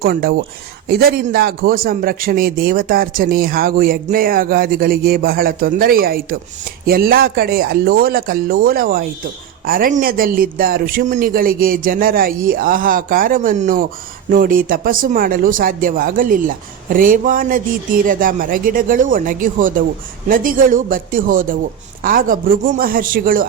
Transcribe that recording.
ಕೊಂಡವು. ಇದರಿಂದ ಗೋ ಸಂರಕ್ಷಣೆ, ದೇವತಾರ್ಚನೆ ಹಾಗೂ ಯಜ್ಞಯಾಗಾದಿಗಳಿಗೆ ಬಹಳ ತೊಂದರೆಯಾಯಿತು. ಎಲ್ಲ ಕಡೆ ಅಲ್ಲೋಲ ಕಲ್ಲೋಲವಾಯಿತು. ಅರಣ್ಯದಲ್ಲಿದ್ದ ಋಷಿಮುನಿಗಳಿಗೆ ಜನರ ಈ ಹಾಹಾಕಾರವನ್ನು ನೋಡಿ ತಪಸ್ಸು ಮಾಡಲು ಸಾಧ್ಯವಾಗಲಿಲ್ಲ. ರೇವಾ ನದಿ ತೀರದ ಮರಗಿಡಗಳು ಒಣಗಿ ಹೋದವು, ನದಿಗಳು ಬತ್ತಿ ಹೋದವು. ಆಗ ಭೃಗು ಮಹರ್ಷಿಗಳು.